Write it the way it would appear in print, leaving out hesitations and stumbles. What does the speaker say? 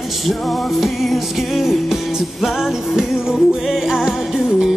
It sure feels good to finally feel the way I do.